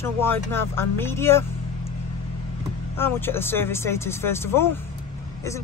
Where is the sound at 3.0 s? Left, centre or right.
Centre.